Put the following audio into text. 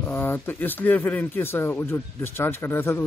तो इसलिए फिर इनकी वो जो डिस्चार्ज कर रहे थे तो।